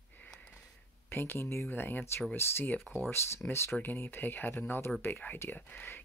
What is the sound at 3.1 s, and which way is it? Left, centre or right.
Speech, left.